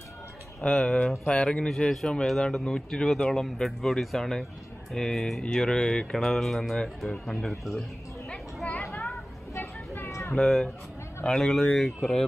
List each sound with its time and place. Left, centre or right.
0.6 s speech: centre
8.6 s vehicle: centre
10.0 s a sound: left
10.3 s speech: centre